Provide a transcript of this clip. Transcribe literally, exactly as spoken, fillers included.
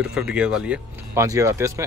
Fifth gear वाली है, पांच गियर आते हैं इसमें।